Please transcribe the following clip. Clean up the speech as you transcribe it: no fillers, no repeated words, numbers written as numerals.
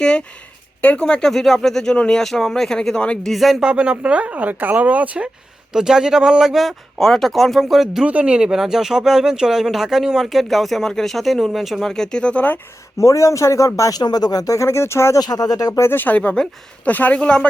এরকম একটা ভিডিও আপনাদের জন্য নিয়ে আসলাম আমরা। এখানে কিন্তু অনেক ডিজাইন পাবেন আপনারা, আর কালারও আছে। তো যা যেটা ভালো লাগবে অর্ডারটা কনফার্ম করে দ্রুত নিয়ে নেবেন। আর যারা শপে আসবেন চলে আসবেন ঢাকা নিউ মার্কেট, গাউসিয়া মার্কেটের সাথে নূর ম্যানশন মার্কেট, তৃতীয়তলায় মরিয়ম শাড়িঘর 22 নম্বর দোকান। তো এখানে কিন্তু 6000 7000 টাকা প্রাইসে শাড়ি পাবেন। তো শাড়িগুলো আমরা